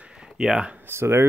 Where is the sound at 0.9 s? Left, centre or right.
Right.